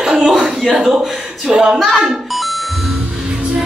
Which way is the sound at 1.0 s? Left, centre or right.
Centre.